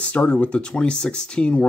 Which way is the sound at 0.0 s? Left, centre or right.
Left.